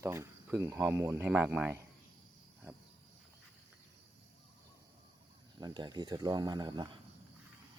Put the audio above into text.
ต้องพึ่งฮอร์โมนให้มากมาย ครับ หลังจากที่ทดลองมานะครับเนาะ